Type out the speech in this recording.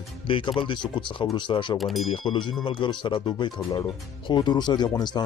د کابل د سقوط څخه وروسته اشرف غني د خپلو ځینو ملګرو سره دوبۍ ته ولاړو، خو تر اوسه د افغانستان.